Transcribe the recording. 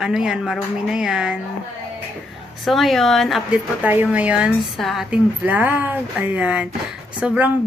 Ano yan, marumi na yan. So ngayon, update po tayo ngayon sa ating vlog. Ayan. Sobrang